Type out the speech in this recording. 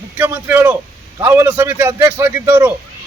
ಮುಖ್ಯಮಂತ್ರಿಗಳು, ಕಾವಲು ಸಮಿತಿ ಅಧ್ಯಕ್ಷರಾಗಿದ್ದವರು.